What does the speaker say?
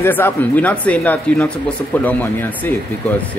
This happen. We're not saying that you're not supposed to put down money and save, because